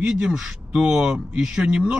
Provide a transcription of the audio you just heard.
Видим, что еще немножко.